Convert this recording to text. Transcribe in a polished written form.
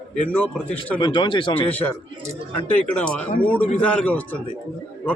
ఎన్నో ప్రతిష్టలు చేశారు. అంటే ఇక్కడ మూడు విధాలుగా వస్తుంది.